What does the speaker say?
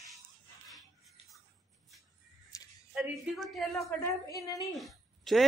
रिद्धि को थैलो कटा इन्हें नहीं।